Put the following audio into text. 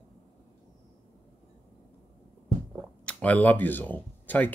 I love yous all. Take